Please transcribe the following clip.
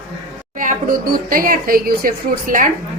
હવે આપણું દૂધ તૈયાર થઈ ગયું છે, ફ્રૂટ સલાડ.